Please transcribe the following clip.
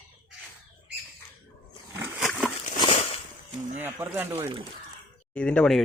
അപ്പുറത്ത് കണ്ടുപോയത്. ഇതിന്റെ പണി.